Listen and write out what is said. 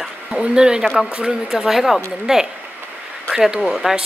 오늘은 약간 구름이 껴서 해가 없는데 그래도 날씨.